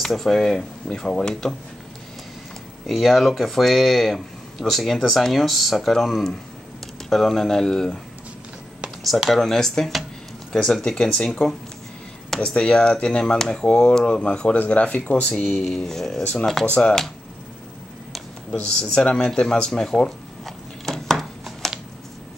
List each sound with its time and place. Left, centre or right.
0.0 s speech: centre
2.9 s speech: centre
9.3 s speech: centre
12.4 s speech: centre
15.3 s speech: centre
16.6 s speech: left
18.5 s speech: centre
19.0 s a sound: centre